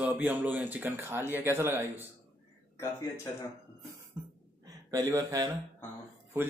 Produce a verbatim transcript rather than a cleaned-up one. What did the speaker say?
तो अभी हम लोग ने चिकन खा लिया। कैसा लगा आयुष? काफी अच्छा था। पहली बार खाया ना? हाँ। फुल।